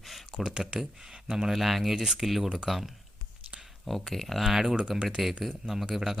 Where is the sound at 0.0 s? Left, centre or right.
Centre.